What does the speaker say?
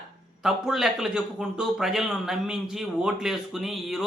తప్పుడు లెక్కలు చెప్పుకుంటూ ప్రజలను నమ్మించి ఓట్లు వేసుకుని ఈ